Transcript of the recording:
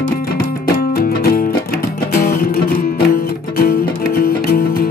(no speech)